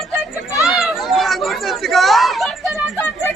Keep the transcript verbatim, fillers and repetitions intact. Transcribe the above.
గుర్తుంచుకో.